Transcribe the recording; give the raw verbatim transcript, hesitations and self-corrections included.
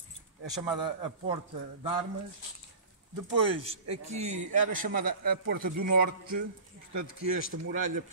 É chamada a Porta de Armas. Depois, aqui era chamada a Porta do Norte, portanto, que esta muralha.